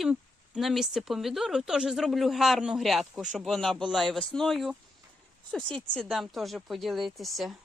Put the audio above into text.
На місце помідорів теж зроблю гарну грядку, щоб вона була і весною. Сусідці дам теж поділитися.